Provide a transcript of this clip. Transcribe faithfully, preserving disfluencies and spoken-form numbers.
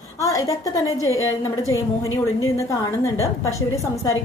ആ ഇതൊക്കെ തന്നെ നമ്മുടെ ജയമോഹിനി ഒളിഞ്ഞിരുന്ന് കാണുന്നുണ്ട്. പക്ഷെ ഇവർ സംസാരിക്കും.